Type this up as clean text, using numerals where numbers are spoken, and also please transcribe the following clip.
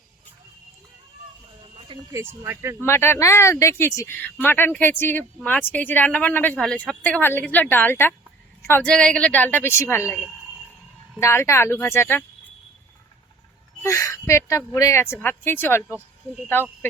Mutton খেয়েছি, mutton. Mutton, হ্যাঁ দেখিয়েছি, মাটন খেয়েছি, মাছ খেয়েছি। রান্না বান্না বেশ ভালো। সব থেকে ভালো লেগেছিল ডালটা। সব জায়গায় গেলে ডালটা বেশি ভালো লাগে, ডালটা, আলু ভাজাটা। পেটটা ভরে গেছে, ভাত খেয়েছি অল্প, কিন্তু তাও।